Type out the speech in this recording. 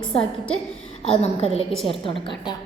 Mix ആക്കിയിട്ട് അത് നമുക്കതിലേക്ക് ചേർത്ത് കൊടുക്കാം കേട്ടോ.